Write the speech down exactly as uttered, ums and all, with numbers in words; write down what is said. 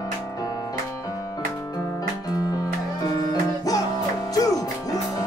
One, two.